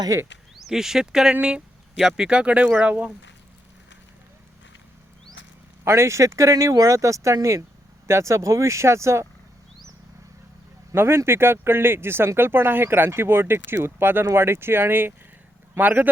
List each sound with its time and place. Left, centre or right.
0.5 s speech: centre
5.8 s speech: right
10.9 s speech: right